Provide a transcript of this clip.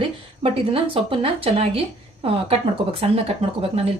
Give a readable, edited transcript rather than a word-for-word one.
But ಇದನ್ನು ಸೊಪ್ಪನ್ನು ಚೆನ್ನಾಗಿ ಕಟ್ ಮಾಡ್ಕೋಬೇಕು, ಸಣ್ಣ ಕಟ್ ಮಾಡ್ಕೋಬೇಕು. ನಾನಿಲ್ಲಿ.